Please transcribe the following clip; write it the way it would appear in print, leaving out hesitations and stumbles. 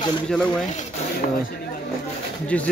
जल भी चला हुआ है। जिस।